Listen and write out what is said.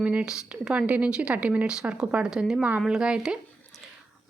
Minutes, 20 నుంచి 30 minutes వరకు పడుతుంది. మామూలుగా అయితే.